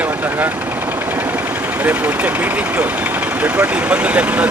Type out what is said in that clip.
విధంగా రేపు వచ్చే మీటింగ్లో ఎటువంటి ఇబ్బందులు లేకుండా.